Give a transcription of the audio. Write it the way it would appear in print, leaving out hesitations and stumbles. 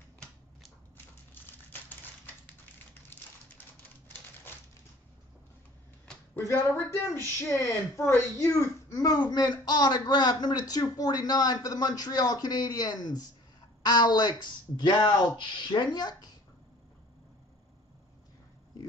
We've got a redemption for a Youth Movement autograph, number to 249 for the Montreal Canadiens, Alex Galchenyuk.